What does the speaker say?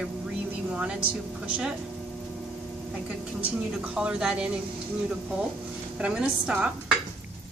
I really wanted to push it, I could continue to color that in and continue to pull, but I'm going to stop.